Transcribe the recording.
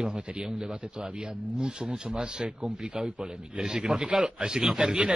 Nos metería en un debate todavía mucho, mucho más complicado y polémico. Y ahí sí que Porque claro, ahí sí que interviene.